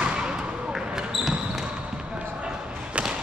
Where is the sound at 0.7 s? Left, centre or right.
Centre.